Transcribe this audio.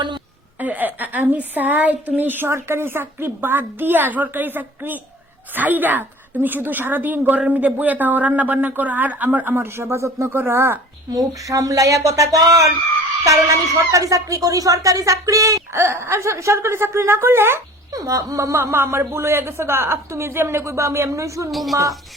আমি চাই তুমি সরকারি চাকরি বাদ দিয়া, সরকারি চাকরি সাইরা তুমি শুধু সারাদিন ঘরের মধ্যে বইয়া থাও, রান্না বান্না করো আর আমার আমার সেবা যত্ন করো। মুখ সামলাইয়া কথা কন, কারণ আমি সরকারি চাকরি করি, সরকারি চাকরি। আর সরকারি চাকরি না করলে? মা, মা, মা, মা, আমার ভুল হইয়া গেছে গা। তুমি যেমনে কইবা আমি এমনি শুনবো মা।